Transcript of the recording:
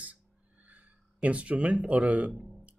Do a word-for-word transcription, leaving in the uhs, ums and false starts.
Instrument or a